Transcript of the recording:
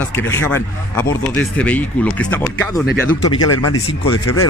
Que viajaban a bordo de este vehículo que está volcado en el viaducto Miguel Alemán y 5 de febrero.